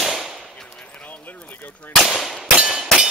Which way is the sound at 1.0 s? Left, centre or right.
Left.